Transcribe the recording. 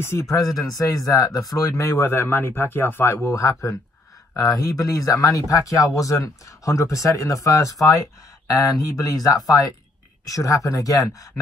PBC president says that the Floyd Mayweather and Manny Pacquiao fight will happen. He believes that Manny Pacquiao wasn't 100% in the first fight, and he believes that fight should happen again.